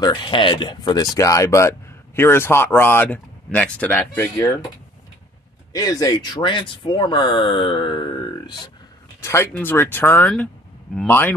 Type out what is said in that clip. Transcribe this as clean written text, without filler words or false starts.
Head for this guy, but here is Hot Rod next to that figure. Is a Transformers Titans Return Mind.